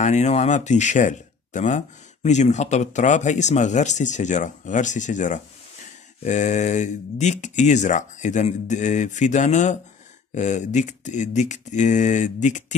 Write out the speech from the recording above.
يعني نوعا ما بتنشال، تمام. بنيجي بنحطها بالتراب، هي اسمها غرسة شجرة، غرسة شجرة. Dik يزرع، إذا fidanı dikti.